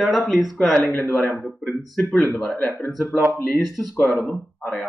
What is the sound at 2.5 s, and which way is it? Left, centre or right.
Speech, left.